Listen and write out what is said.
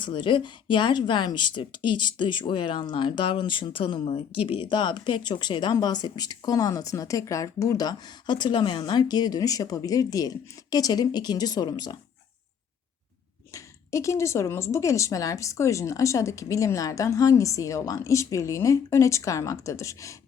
Yer vermiştik. İç, dış uyaranlar, davranışın tanımı gibi daha pek çok şeyden bahsetmiştik. Konu anlatımına tekrar burada hatırlamayanlar geri dönüş yapabilir diyelim. Geçelim ikinci sorumuza. İkinci sorumuz, bu gelişmeler psikolojinin aşağıdaki bilimlerden hangisiyle olan işbirliğini öne çıkarmaktadır?